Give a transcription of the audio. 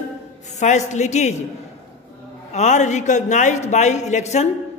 Facilities are recognized by Election.